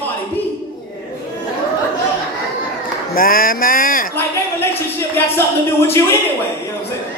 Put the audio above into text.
Cardi B. My. Like that relationship got something to do with you anyway. You know what I'm saying?